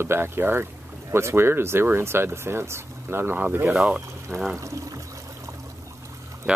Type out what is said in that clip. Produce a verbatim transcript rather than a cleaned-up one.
The backyard. What's weird is they were inside the fence, and I don't know how they got out. Yeah. Yeah.